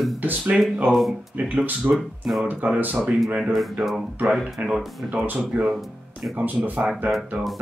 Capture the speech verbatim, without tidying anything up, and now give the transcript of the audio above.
The display, um, it looks good. Uh, the colors are being rendered uh, bright, and it also uh, it comes from the fact that uh,